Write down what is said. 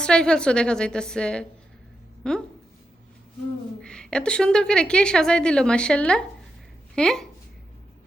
আশ্রয় ফেলছো দেখা যাইতেছে। হুম, এত সুন্দর করে কে সাজাই দিল মাশাআল্লাহ। হ্যাঁ।